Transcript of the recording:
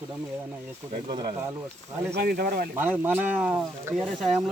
ఏదైనా చేసుకుంటాం. కాలు మన టీఆర్ఎస్ హయాంలో.